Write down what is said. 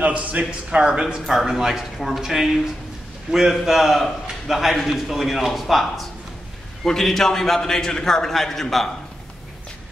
Of 6 carbons. Carbon likes to form chains with the hydrogens filling in all the spots. What can you tell me about the nature of the carbon-hydrogen bond?